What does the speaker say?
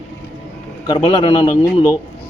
Karbala rana ngum lo.